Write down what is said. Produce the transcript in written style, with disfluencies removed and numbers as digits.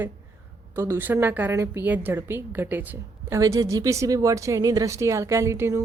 તો દૂષણના કારણે પીએચ ઝડપી ઘટે છે. હવે જે જીપીસીબી બોર્ડ છે એની દ્રષ્ટિએ આલ્કાલિટીનું